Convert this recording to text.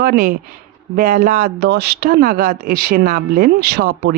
বেলা 10টা নাগাদ এসে নামলেন সপরিবারে।